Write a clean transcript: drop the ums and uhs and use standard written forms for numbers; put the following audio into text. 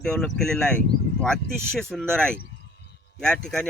Develop केलेला आहे, तो अतिशय सुंदर आहे. या ठिकाणी.